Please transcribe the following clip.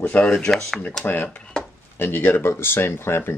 Without adjusting the clamp, and you get about the same clamping